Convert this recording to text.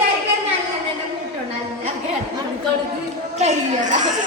നല്ലെണ്ണ മൂട്ടുണ്ട്. കരിയതാ.